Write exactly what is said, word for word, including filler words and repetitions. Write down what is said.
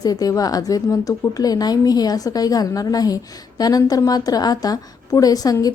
तेव्हा अद्वैत म्हणतो, कुठले नाही, मी हे असं काही घालणार नाही. त्यानंतर मात्र आता पुढे संगीत.